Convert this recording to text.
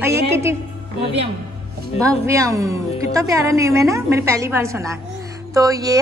और ये किटी भव्यम, भव्यम, कितना प्यारा नेम है ना, मैंने पहली बार सुना है। तो ये।